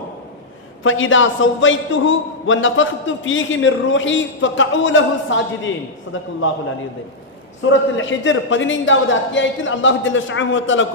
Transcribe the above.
ஃபஇதா சவ்வைத்துஹு வ நஃபக்து ஃபீஹி மிர் ரூஹி ஃபகஉ லஹு சாஜிதீன். ஸதக்கல்லாஹுல் அலீம். சூரத்துல் ஹிஜ்ர் 15வது அத்தியாயத்தில் அல்லாஹ் ஜல்ல ஷானஹு வ தஆலா.